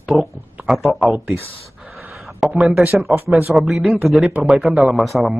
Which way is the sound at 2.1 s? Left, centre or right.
Centre.